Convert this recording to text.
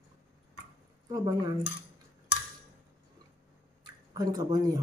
โตบ่ใหญ่ เพิ่นก็บ่เหนียว